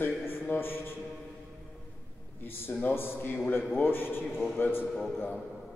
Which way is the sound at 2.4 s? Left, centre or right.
Left.